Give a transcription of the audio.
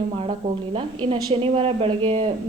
ಮಾಡೋಕ್ಕೆ ಹೋಗಲಿಲ್ಲ. ಇನ್ನು ಶನಿವಾರ ಬೆಳಗ್ಗೆ.